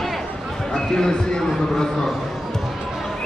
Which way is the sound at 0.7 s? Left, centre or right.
Centre.